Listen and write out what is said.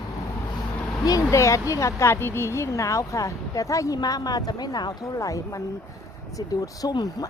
ยิ่งแดดยิ่งอากาศดีๆ ยิ่งหนาวค่ะ แต่ถ้าหิมะมาจะไม่หนาวเท่าไหร่ มันสิดูดซุ่ม